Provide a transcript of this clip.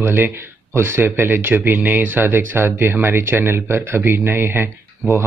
वाले। उससे पहले जो भी नए साधक साध्वी हमारे चैनल पर अभी नए हैं वो।